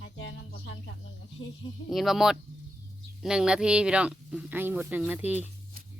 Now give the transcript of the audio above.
หายใจนำบ่ทันครับ 1 นาที ยินบ่หมด 1 นาทีพี่น้อง ไอ้หมด 1 นาที